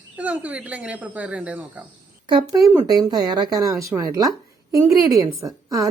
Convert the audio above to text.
ഇത് നമുക്ക് വീട്ടിൽ എങ്ങനെ പ്രിപ്പയർ ചെയ്യേണ്ടത് നോക്കാം. കപ്പയും മുട്ടയും തയ്യാറാക്കാൻ ആവശ്യമായിട്ടുള്ള ഇൻഗ്രീഡിയൻസ്.